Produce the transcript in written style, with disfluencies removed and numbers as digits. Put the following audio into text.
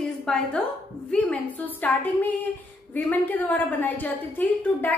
By the women. So starting में ये women के द्वारा बनाई जाती थी। To